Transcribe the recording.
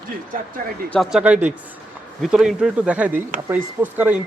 জি, চার চাকায় ডিস্ক। চার চাকায় ডিস্ক। ভিতরে ইন্টারিয়র একটু দেখাই দিই আপনার স্পোর্টস কারের।